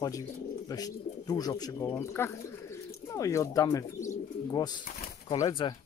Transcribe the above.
Chodzi dość dużo przy gołąbkach. No i oddamy głos koledze.